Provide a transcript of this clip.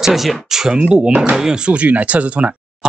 这些全部我们可以用数据来测试出来。好。